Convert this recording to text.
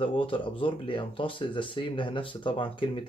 The water absorb اللي يمتص، the same لها نفس طبعا كلمة.